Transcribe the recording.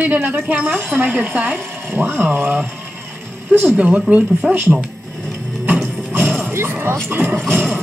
Need another camera for my good side. Wow, this is gonna look really professional. Just talking.